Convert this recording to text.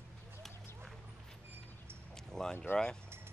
Line drive.